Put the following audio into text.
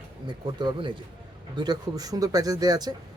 Make করতে পারবেন। এই যে দুইটা খুব সুন্দর প্যাচেস দেওয়া আছে।